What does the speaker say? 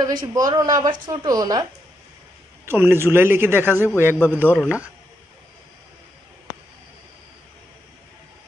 বেশি বড় না, আবার ছোটও না। অমনি ঝুলাইলে কি দেখা যাবে? একভাবে ধরো না।